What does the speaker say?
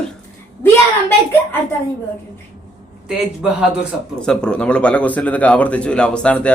BR Ambedkar. അടുത്താണ്. തേജ് ബഹാദൂർ സപ്രു. സപ്രു. നമ്മൾ പല ക്വസ്റ്റ്യനിലും ഇതൊക്കെ ആവർത്തിച്ചു. ഇല്ല, അവസാനത്തെ.